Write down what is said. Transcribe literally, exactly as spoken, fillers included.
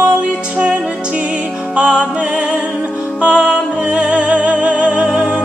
All eternity. Amen. Amen.